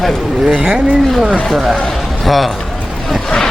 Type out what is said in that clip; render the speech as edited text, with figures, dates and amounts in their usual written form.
এখানেই তোরা। হ্যাঁ।